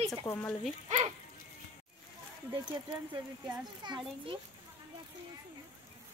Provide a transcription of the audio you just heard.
तो कोमल भी। देखिए फ्रेंड्स, अभी प्याज फाड़ेंगी।